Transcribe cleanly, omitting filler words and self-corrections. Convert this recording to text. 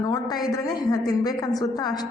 ನೋಡ್ತಾ ಇದ್ರೇ ತಿನ್ಬೇಕನ್ಸುತ್ತೆ. ಅಷ್ಟು.